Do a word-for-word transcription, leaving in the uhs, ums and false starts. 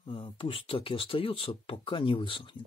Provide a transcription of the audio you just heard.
Пусть так и остается, пока не высохнет.